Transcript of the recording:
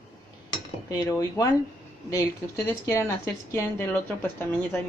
Pero igual, del que ustedes quieran hacer, si quieren del otro, pues también.